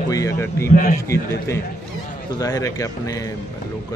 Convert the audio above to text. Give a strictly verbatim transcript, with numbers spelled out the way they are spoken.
कोई अगर टीम तश्कील देते हैं तो जाहिर है कि अपने लोकल।